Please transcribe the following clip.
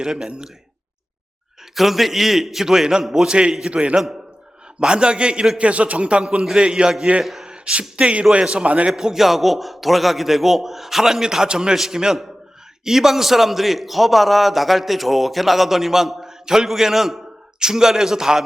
맺는 거예요. 그런데 이 기도에는, 모세의 이 기도에는 만약에 이렇게 해서 정탐꾼들의 이야기에 10대 1로 해서 만약에 포기하고 돌아가게 되고 하나님이 다 전멸시키면 이방 사람들이 거봐라, 나갈 때 좋게 나가더니만 결국에는 중간에서 다.